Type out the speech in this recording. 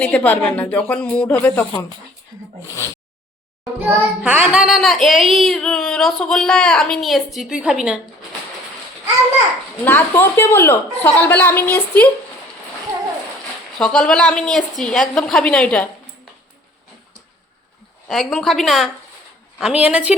নিতে পারবে না, যখন মুড হবে তখন। হ্যাঁ, না না না, এই রসগোল্লা আমি নিয়ে এসেছি, তুই খাবি না। না, তোর কে বললো? সকালবেলা আমি নিয়ে এসেছি, সকালবেলা আমি নিয়ে এসেছি, একদম খাবি না এটা, একদম খাবি না, আমি এনেছি।